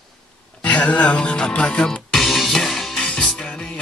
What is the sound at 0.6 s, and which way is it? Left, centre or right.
Speech, left.